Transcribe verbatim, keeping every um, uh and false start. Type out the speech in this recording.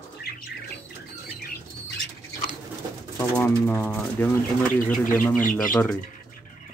طبعا اليمام القمري غير اليمام البري.